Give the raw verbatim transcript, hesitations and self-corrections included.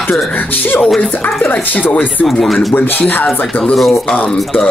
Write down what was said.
She always, I feel like she's always Superwoman when she has like the little, um, the.